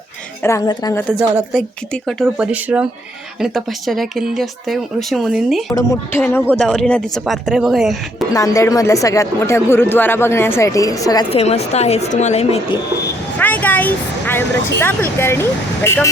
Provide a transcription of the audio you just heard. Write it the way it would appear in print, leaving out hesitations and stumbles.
रांगत रांगतच जावं लागतं. किती कठोर परिश्रम आणि तपश्चर्या केलेली असते ऋषीमुनींनी. एवढं मोठं आहे ना गोदावरी नदीचं पात्र आहे बघा हे. नांदेडमधल्या सगळ्यात मोठ्या गुरुद्वारा बघण्यासाठी सगळ्यात फेमस तर आहेच, तुम्हालाही माहिती आहे. Hi guys, I am Rachita Kulkarni. Welcome.